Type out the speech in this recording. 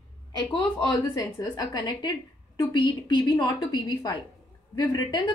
Echo of all the sensors are connected to PB0 to PB5. We've written the